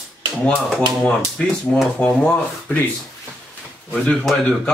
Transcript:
Moins fois moins plus, moins fois moins plus. و 2 fois 2.